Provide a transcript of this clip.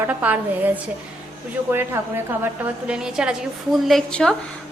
12টা পার হয়ে গেছে। পুজো করে ঠাকুরের খাবার টাবার তুলে নিয়েছে। আর আজকে ফুল দেখছো,